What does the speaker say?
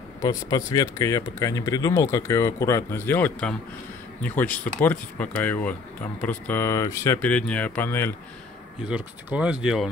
С подсветкой я пока не придумал, как ее аккуратно сделать. Там не хочется портить пока его. Там просто вся передняя панель из оргстекла сделана.